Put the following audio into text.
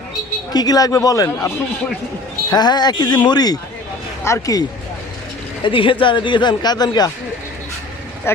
কি কি লাগবে বলেন? হ্যাঁ হ্যাঁ, 1 কেজি মুড়ি। আর কি? এদিকে যান, এদিকে যান, কাঁদেন কা।